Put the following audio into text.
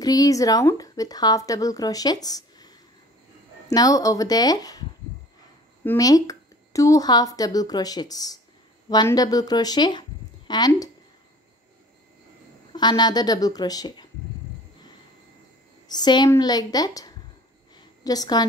Increase round with half double crochets. Now over there make 2 half double crochets, 1 double crochet and another double crochet. Same like that, just